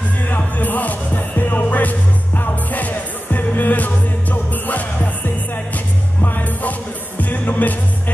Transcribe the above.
Get out them hoes, Hellraisers, Outkast, heavy metal and Joker rap. Got Stateside kicks, Mighty Romans, gentlemen.